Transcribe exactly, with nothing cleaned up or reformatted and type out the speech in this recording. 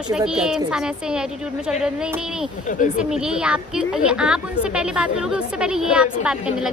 कि ये इंसान ऐसे एटीट्यूड में चल रहे हैं, नहीं नहीं नहीं, इनसे मिलिए, ये आपके, ये आप उनसे पहले बात करोगे उससे पहले ये आपसे बात करने लग।